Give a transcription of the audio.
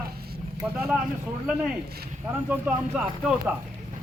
पदाला आम्ही सोडलं नाही, कारण तो आमचा हक्क होता.